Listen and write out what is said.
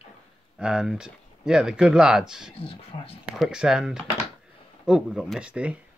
And yeah, they're good lads. Jesus Christ. Quicksand. Oh, we got Misty.